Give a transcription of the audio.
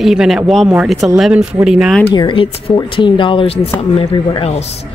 Even at Walmart, it's $11.49 here. It's $14 and something everywhere else.